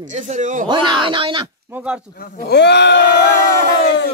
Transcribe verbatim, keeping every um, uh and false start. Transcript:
यसरी हो। होइन होइन होइन, म गर्छु।